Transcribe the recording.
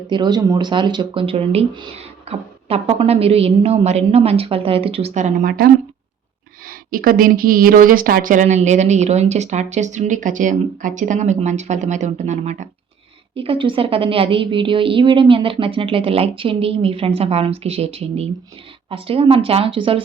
ప్రతిరోజు 3 సార్లు చెప్పుకొని చూడండి. తప్పకుండా మీరు మరెన్నో మంచి ఫలితాలు అయితే చూస్తారన్నమాట. ఇక దీనికి ఈ రోజే స్టార్ట్ చేయాలని లేదండి, ఈ రోజు నుంచే స్టార్ట్ చేస్తుండి ఖచ్చితంగా మీకు మంచి ఫలితం అయితే ఉంటుందన్నమాట. ఇక చూసారు కదండి అది వీడియో. ఈ వీడియో మీ అందరికి నచ్చినట్లయితే లైక్ చేయండి, మీ ఫ్రెండ్స్ అండ్ ఫ్యామిలీస్కి షేర్ చేయండి. ఫస్ట్గా మన ఛానల్ చూసే.